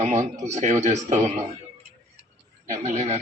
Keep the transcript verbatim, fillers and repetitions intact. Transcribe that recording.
వంతు సేవ చేస్తూ ఉన్నాం. ఎమ్మెల్యే గారు.